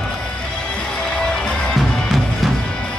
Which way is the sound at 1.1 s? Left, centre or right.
Left.